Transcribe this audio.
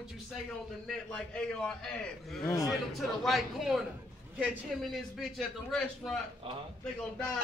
What you say on the net like AR ad. Send him to the right corner. Catch him and his bitch at the restaurant. They gonna die.